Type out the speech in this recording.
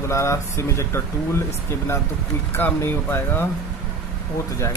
बुला रहा SIM ejector tool, इसके बिना तो कोई काम नहीं हो पाएगा, हो तो जाएगा।